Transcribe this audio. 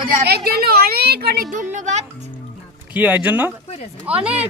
এর জন্য অনেক অনেক ধন্যবাদ। কি এর জন্য? অনেক।